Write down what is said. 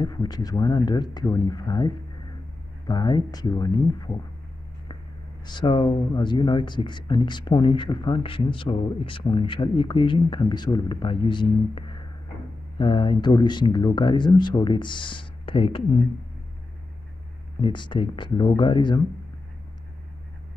Which is 125 by 24. So as you know, it's an exponential function, so exponential equation can be solved by using introducing logarithm. So let's take logarithm.